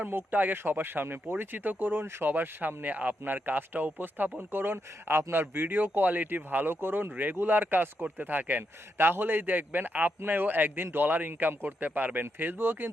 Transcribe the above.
মুখটা আগে সবার সামনে পরিচিত করুন, সবার সামনে আপনার কাজটা উপস্থাপন করুন, আপনার ভিডিও কোয়ালিটি ভালো করুন, রেগুলার কাজ করতে থাকেন, তাহলেই দেখবেন আপনিও একদিন ডলার ইনকাম করতে পারবেন। ফেসবুকও কিন্তু।